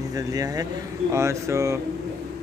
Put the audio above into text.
चल दिया है। और सो।